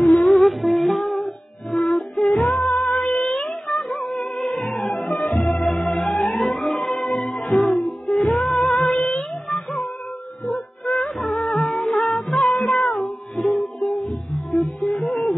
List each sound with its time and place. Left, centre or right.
0.0 s humming: centre
1.2 s music: centre
9.1 s child singing: centre
10.9 s music: centre
15.0 s a sound: left